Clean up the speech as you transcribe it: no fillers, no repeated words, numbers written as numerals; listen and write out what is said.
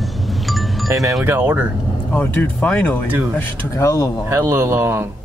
Hey man, we got order. Oh dude, finally. Dude. That shit took hella long. Hella long.